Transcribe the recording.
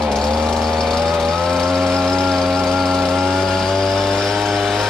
(no speech)